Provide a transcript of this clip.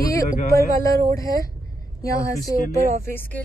ये ऊपर वाला रोड है, यहाँ से ऊपर ऑफिस के।